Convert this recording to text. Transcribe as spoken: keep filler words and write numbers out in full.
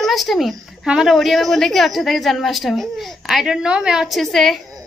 जन्माष्टमी हमारा ओडिया में बोले कि अठारह तारीख जन्माष्टमी। I don't know, मैं अच्छे से।